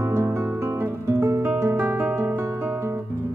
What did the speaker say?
(no speech)